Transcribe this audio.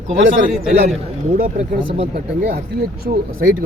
ಇಲ್ಲ, ಮೂಡ ಪ್ರಕರಣ ಸಂಬಂಧಪಟ್ಟಂಗೆ ಅತಿ ಹೆಚ್ಚು ಸೈಟ್ಗಳು.